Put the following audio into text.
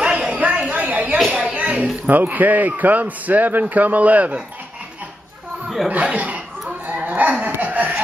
Okay, come 7, come 11. Yeah, right.